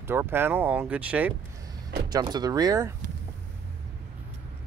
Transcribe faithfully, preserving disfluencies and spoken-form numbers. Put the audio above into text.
Door panel, all in good shape. Jump to the rear.